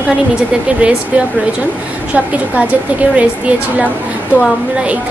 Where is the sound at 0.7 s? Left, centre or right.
Centre.